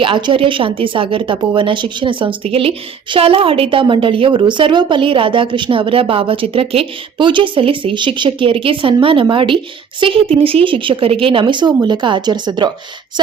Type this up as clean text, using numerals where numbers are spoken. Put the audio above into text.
ಆಚಾರ್ಯ ಶಾಂತಿಸಾಗರ್ ತಪೋವನ ಶಿಕ್ಷಣ ಸಂಸ್ಥೆಯಲ್ಲಿ ಶಾಲಾ ಆಡಳಿತ ಮಂಡಳಿಯವರು ಸರ್ವಪಲ್ಲಿ ರಾಧಾಕೃಷ್ಣ ಅವರ ಭಾವಚಿತ್ರಕ್ಕೆ ಪೂಜೆ ಸಲ್ಲಿಸಿ, ಶಿಕ್ಷಕಿಯರಿಗೆ ಸನ್ಮಾನ ಮಾಡಿ, ಸಿಹಿ ತಿನಿಸಿ ಶಿಕ್ಷಕರಿಗೆ ನಮಿಸುವ ಮೂಲಕ ಆಚರಿಸಿದರು.